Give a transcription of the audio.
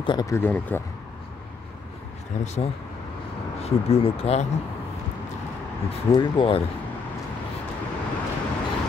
O cara pegando o carro. O cara só subiu no carro e foi embora.